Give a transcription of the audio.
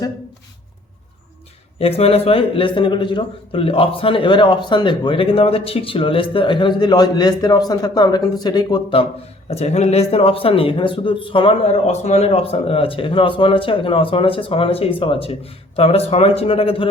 X minus y less than equal to 0। তো option, এবারে option দেখবো। এটা কিন্তু আমাদের ঠিক ছিল, লেস দেন। এখানে যদি less than option থাকতো, আমরা কিন্তু সেটাই করতাম। আচ্ছা, এখানে less than option নেই, এখানে শুধু সমান আর অসমানের অপশান আছে। এখানে অসমান আছে, এখানে অসমান আছে, সমান আছে, এইসব আছে। তো আমরা সমান চিহ্নটাকে ধরে।